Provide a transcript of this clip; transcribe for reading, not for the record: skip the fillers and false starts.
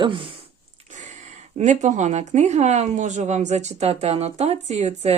Непогана книга, можу вам зачитати анотацію. Це